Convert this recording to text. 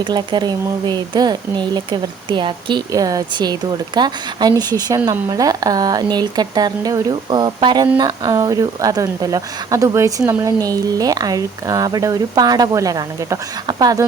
കളൊക്കെ റിമൂവ് ചെയ്ത് നെയിലൊക്കെ വൃത്തിയാക്കി ചെയ്ത് കൊടുക്കുക. അതിനുശേഷം നമ്മൾ നെയിൽ കട്ടറിന്റെ ഒരു പരന്ന ഒരു അതുണ്ടല്ലോ, അതുപയോഗിച്ച് നമ്മൾ നെയിലിലെ അവിടെ ഒരു പാട പോലെ കാണും കേട്ടോ. അപ്പോൾ.